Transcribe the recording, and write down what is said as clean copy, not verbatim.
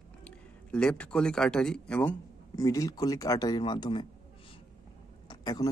Left colic artery এবং middle colic আর্টারির মাধ্যমে। এখন।